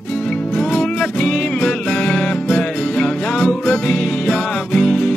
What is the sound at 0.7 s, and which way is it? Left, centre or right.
Music, centre.